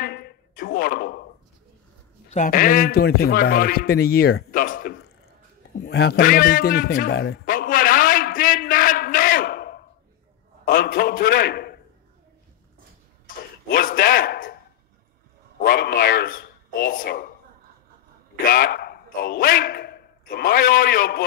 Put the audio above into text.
To Audible. So how come they didn't do anything about it? It's been a year. Dustin. How come nobody did anything about it? But what I did not know until today was that Robert Myers also got the link to my audiobook.